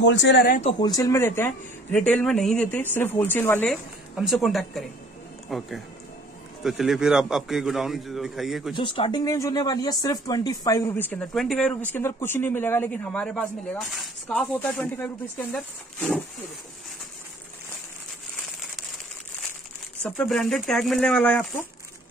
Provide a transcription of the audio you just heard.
Wholesaler हैं तो wholesale में देते हैं, रिटेल में नहीं देते, सिर्फ होलसेल वाले हमसे कॉन्टेक्ट करें। ओके, तो चलिए फिर आप आपके गोडाउन दिखाइए कुछ। जो स्टार्टिंग रेंज होने वाली है सिर्फ 25 रुपीज के अंदर। 25 रुपीज के अंदर कुछ नहीं मिलेगा, लेकिन हमारे पास मिलेगा। स्कार्फ होता है 25 रुपीज के अंदर। सब पे ब्रांडेड टैग मिलने वाला है आपको।